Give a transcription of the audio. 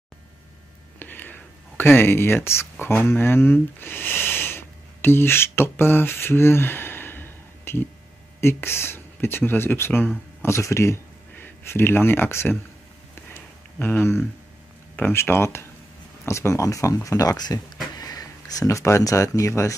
Okay, jetzt kommen die Stopper für die X bzw. Y, also für die lange Achse beim Start, also beim Anfang von der Achse. Es sind auf beiden Seiten jeweils.